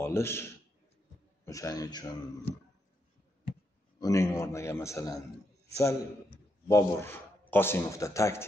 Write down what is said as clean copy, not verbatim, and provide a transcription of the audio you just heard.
Olish. O'shaning uchun uning o'rniga, masalan, sal Bobur Qosimovda taktik.